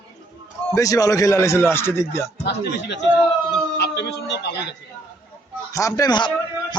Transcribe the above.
বেশি ভালো খেলা ছিল লাস্টের দিক দিয়া। লাস্টে বেশি বেঁচেছে, কিন্তু হাফ টাইমে সুন্দর ভালোই গেছে। Half time half.